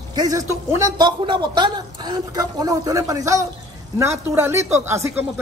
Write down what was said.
¿Qué dices tú? Un antojo, una botana, unos ostiones empanizados, naturalitos, así como te